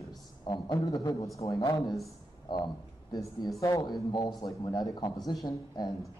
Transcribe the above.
Under the hood, what's going on is this DSL involves like monadic composition, and